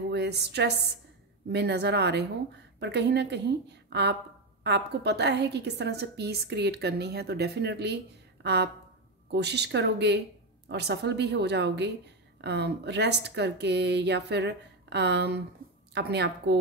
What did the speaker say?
हुए स्ट्रेस में नज़र आ रहे हो, पर कहीं ना कहीं आपको पता है कि किस तरह से पीस क्रिएट करनी है, तो डेफिनेटली आप कोशिश करोगे और सफल भी हो जाओगे रेस्ट करके या फिर अपने आप को।